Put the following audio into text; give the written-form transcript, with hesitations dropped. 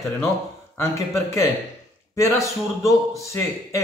No? Anche perché per assurdo, se è